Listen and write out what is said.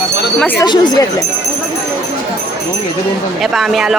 मस्त शूज घेतले. हे पहा, आम्ही आलो.